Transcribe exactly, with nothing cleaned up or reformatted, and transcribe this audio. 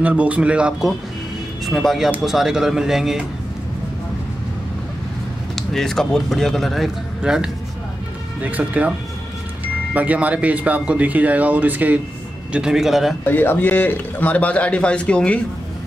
Box मिलेगा आपको इसमें, बाकी आपको सारे कलर मिल जाएंगे। ये इसका बहुत बढ़िया कलर है, एक रेड, देख सकते हैं आप। बाकी हमारे पेज पे आपको दिख ही जाएगा और इसके जितने भी कलर है। ये अब ये हमारे पास एडिफाइस की होंगी।